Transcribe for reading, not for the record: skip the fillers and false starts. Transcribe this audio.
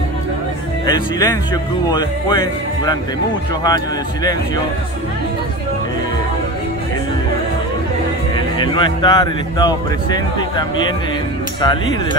El silencio que hubo después, durante muchos años de silencio, el no estar, el estado presente y también en salir de la